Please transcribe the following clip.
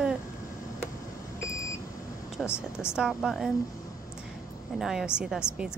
Just hit the stop button, and now you'll see that speed's